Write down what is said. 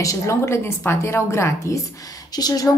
Șezlongurile din spate erau gratis și șezlongurile